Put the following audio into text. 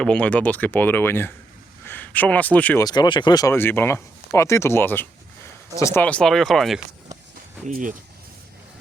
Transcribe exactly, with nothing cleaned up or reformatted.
Волною до доски по деревині. Що в нас случилось? Короче, крыша розібрана. А ти тут лазиш. Це стар, старий охранник. Привет.